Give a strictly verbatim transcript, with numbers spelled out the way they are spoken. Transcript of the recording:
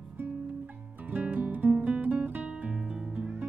(no speech)